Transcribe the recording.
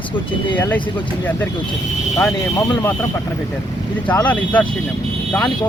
వచ్చింది, ఎల్ఐసికి వచ్చింది, అందరికీ వచ్చింది. కానీ మమ్మల్ని మాత్రం పక్కన పెట్టారు. ఇది చాలా నిర్దాక్షిణ్యం. దానికోసం.